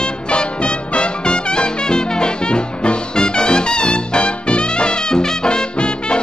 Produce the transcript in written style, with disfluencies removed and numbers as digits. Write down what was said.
(no speech)